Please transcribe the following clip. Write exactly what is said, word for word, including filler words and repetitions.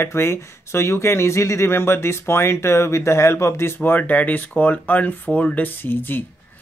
Way. So you can easily remember this point uh, with the help of this word that is called unfold C G.